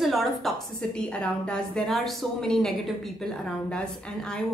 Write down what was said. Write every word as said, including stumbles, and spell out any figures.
A lot of toxicity around us. There are so many negative people around us, and I